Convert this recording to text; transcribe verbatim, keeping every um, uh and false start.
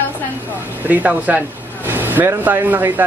thousand po. three thousand. Meron tayong nakita.